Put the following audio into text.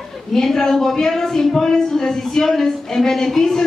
Mientras los gobiernos imponen sus decisiones en beneficio